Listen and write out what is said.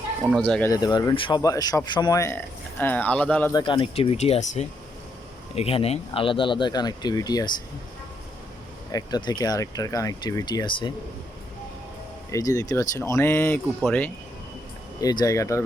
অন্য জায়গায় যেতে পারবেন। সব সময় আলাদা আলাদা কানেক্টিভিটি আছে এখানে, আলাদা আলাদা কানেক্টিভিটি আছে, একটা থেকে আরেকটার কানেক্টিভিটি আছে। এই যে দেখতে পাচ্ছেন অনেক উপরে এই জায়গাটার।